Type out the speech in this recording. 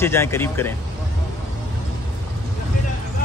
जाएं, करीब करें।